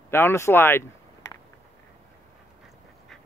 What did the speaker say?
Down the slide.